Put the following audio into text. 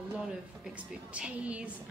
A lot of expertise.